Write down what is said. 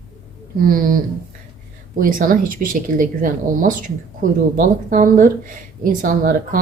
Bu insana hiçbir şekilde güven olmaz. Çünkü kuyruğu balıktandır. İnsanları